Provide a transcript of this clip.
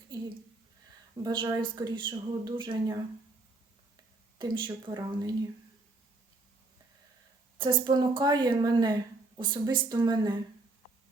І бажаю скорішого одужання тим, що поранені. Це спонукає мене, особисто мене.